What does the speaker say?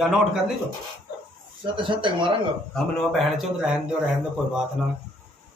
Note कर लीजिए। सत्य सत्य मारेंगे। हमने वो बहन चोद रहन दो, रहन दो, कोई बात ना।